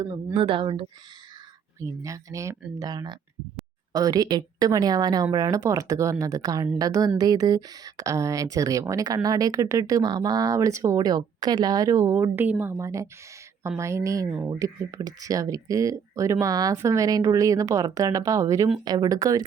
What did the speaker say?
നിന്ന് ഇതാവുന്നുണ്ട്. പിന്നെ അങ്ങനെ എന്താണ് ഒരു 8 മണിയാവാനാവുമ്പോഴാണ് പുറത്തേക്ക് വന്നത്. കണ്ടതും എന്ത് ചെയ്ത്, ചെറിയ മോന് കണ്ണാടിയൊക്കെ ഇട്ടിട്ട് മാമാ വിളിച്ച് ഓടി. ഒക്കെ എല്ലാവരും ഓടി മാമാനെ അമ്മായിനെയും ഓടിപ്പോയി പിടിച്ച്. അവർക്ക് ഒരു മാസം വരെ അതിന്റെ ഉള്ളിൽ ഇരുന്ന് പുറത്ത് കണ്ടപ്പോൾ അവരും എവിടേക്കും അവർ.